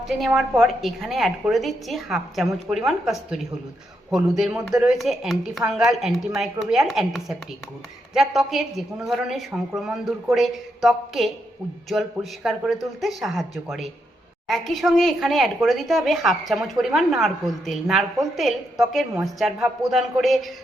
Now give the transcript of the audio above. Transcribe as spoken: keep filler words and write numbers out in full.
নেওয়ার পর এখানে অ্যাড করে দিচ্ছি হাফ চামচ পরিমাণ কস্তুরি হলুদ। হলুদের মধ্যে রয়েছে antifungal, antimicrobial, antiseptic গুণ, যা ত্বকের যে কোনো ধরনের সংক্রমণ দূর করে ত্বককে উজ্জ্বল পরিষ্কার করে তুলতে সাহায্য করে। একই সঙ্গে এখানে অ্যাড করে দিতে হবে হাফ চামচ পরিমাণ নারকোল তেল। নারকোল তেল ত্বকের ময়েশ্চার ভাব প্রদান করে।